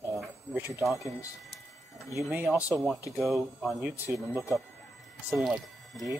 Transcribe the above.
Richard Dawkins. You may also want to go on YouTube and look up something like The